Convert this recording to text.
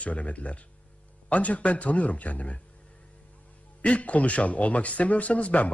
Söylemediler. Ancak ben tanıyorum kendimi. İlk konuşan olmak istemiyorsanız ben.